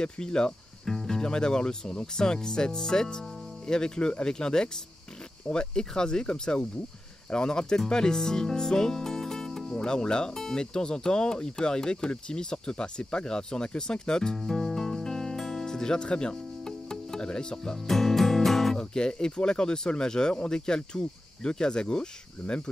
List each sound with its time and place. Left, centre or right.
0.0 s speech: left
0.8 s music: centre
1.2 s speech: left
10.3 s speech: centre
14.4 s speech: centre
15.0 s music: centre
16.1 s speech: left
16.6 s music: centre
17.3 s speech: left
17.8 s music: centre
18.8 s speech: left